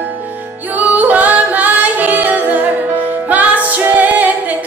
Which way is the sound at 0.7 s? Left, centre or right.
Right.